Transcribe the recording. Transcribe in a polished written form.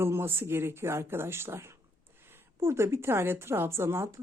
Olması gerekiyor arkadaşlar. Burada bir tane trabzan.